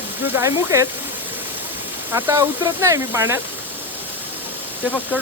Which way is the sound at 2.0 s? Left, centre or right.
Centre.